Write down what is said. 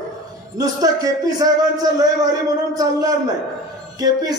नुसतं केपी साहेबांचं लय भारी म्हणून चालणार नाही. केपी.